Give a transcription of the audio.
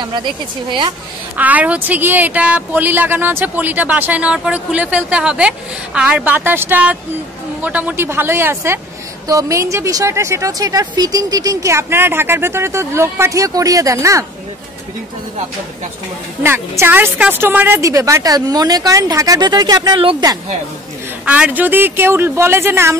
আমরা দেখেছি ভাইয়া। আর হচ্ছে গিয়ে এটা পলি লাগানো আছে, পলিটা বাসায় নেওয়ার পরে খুলে ফেলতে হবে। আর বাতাসটা মোটামুটি ভালোই আছে। তো মেইন যে বিষয়টা সেটা হচ্ছে এটার ফিটিং টিটিং কি আপনারা ঢাকার ভেতরে তো লোক পাঠিয়ে করিয়ে দেন না? না, চার্জ কাস্টমাররা দিবে, বাট মনে করেন ঢাকার ভেতরে কি আপনারা লোক দেন? আর যদি কেউ বলে যে না।